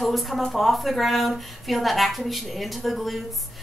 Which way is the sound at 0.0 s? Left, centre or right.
Centre.